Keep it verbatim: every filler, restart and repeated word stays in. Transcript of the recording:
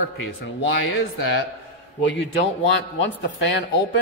Workpiece. And why is that? Well, you don't want, once the fan opens,